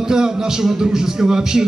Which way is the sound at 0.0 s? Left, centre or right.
Centre.